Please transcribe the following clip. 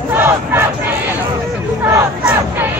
Zostawcie ich! Zostawcie.